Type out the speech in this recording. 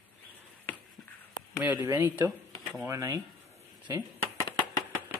Medio livianito, como ven ahí, ¿sí?